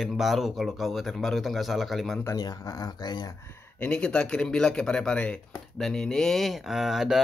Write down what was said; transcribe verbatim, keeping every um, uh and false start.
Baru. Kalau Kabupaten Baru itu nggak salah Kalimantan ya, ah, kayaknya. Ini kita kirim bila ke Parepare. Dan ini uh, ada.